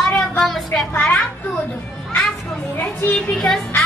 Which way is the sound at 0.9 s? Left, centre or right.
Left.